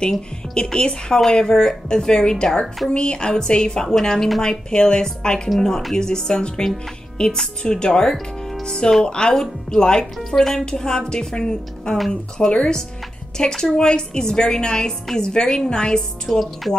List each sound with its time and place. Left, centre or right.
0.6 s a woman's voice: centre
10.1 s a woman's voice: centre
11.0 s a woman's voice: centre
14.9 s a woman's voice: centre
15.2 s a woman's voice: centre
16.3 s music: centre